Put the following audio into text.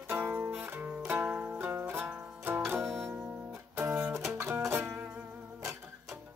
(no speech)